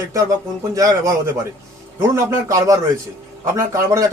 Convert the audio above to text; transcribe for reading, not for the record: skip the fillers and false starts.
বা কোন কোন জায়গায় ব্যবহার হতে পারে। ধরুন আপনার কারবার রয়েছে, আপনার কারবারের একটা